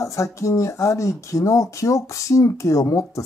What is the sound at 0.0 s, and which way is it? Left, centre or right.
Speech, left.